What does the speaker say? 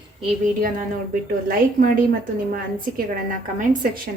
ಈ ವಿಡಿಯೋನ ನೋಡಿಬಿಟ್ಟು ಲೈಕ್ ಮಾಡಿ ಮತ್ತು ನಿಮ್ಮ ಅನಿಸಿಕೆಗಳನ್ನು ಕಮೆಂಟ್ ಸೆಕ್ಷನ್.